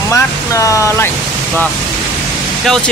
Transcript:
Mát lạnh. Vâng. Keo.